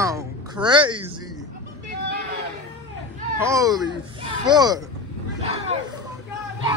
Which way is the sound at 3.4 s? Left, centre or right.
Centre.